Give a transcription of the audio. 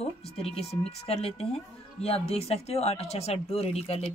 इस तरीके से मिक्स कर लेते हैं। ये आप देख सकते हो, अच्छा सा डो रेडी कर लेते।